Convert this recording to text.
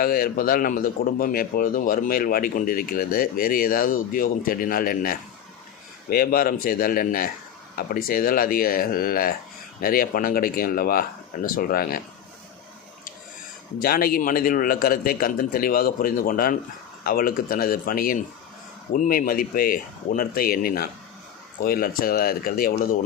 இருப்பதால் நமது குடும்பம் எப்பொழுதும் வறுமையில் வாடிக்கொண்டிருக்கிறது. வேறு ஏதாவது உத்தியோகம் தேடினால் என்ன? வியாபாரம் செய்தால் என்ன? அப்படி செய்தால் அதிக நிறைய பணம் கிடைக்கும் அல்லவா என்று சொல்கிறாங்க. ஜானகி மனதில் உள்ள கருத்தை கந்தன் தெளிவாக புரிந்து கொண்டான். அவளுக்கு தனது பணியின் உண்மை மதிப்பை உணர்த்த எண்ணினான். கோயில் அர்ச்சகராக இருக்கிறது எவ்வளவு.